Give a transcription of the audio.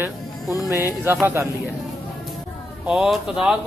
उनमें इजाफा कर लिया है और तादाद।